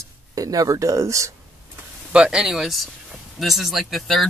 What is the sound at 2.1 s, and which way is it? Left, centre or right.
Speech, centre.